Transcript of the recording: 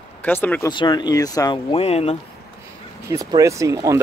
Customer concern is when he's pressing on the